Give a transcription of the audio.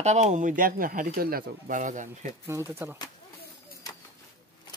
হাঁটা পাবো মুই, দেখ না, হাঁটি চলে যাতো বাবা জানবে। তো চলো।